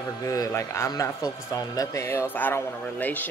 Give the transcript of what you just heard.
Good. Like, I'm not focused on nothing else. I don't want a relationship.